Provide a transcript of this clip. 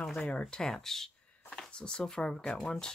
How they are attached. So far we've got 1,